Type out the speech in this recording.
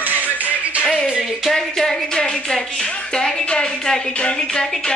Hey, Jackie, Jackie, Jackie, Jackie, Jackie, Jackie, Jackie, Jackie, Jackie.